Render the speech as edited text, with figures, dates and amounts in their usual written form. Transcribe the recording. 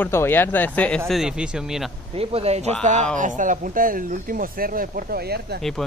Puerto Vallarta, este edificio, mira. Sí, pues de hecho está hasta la punta del último cerro de Puerto Vallarta. Y pues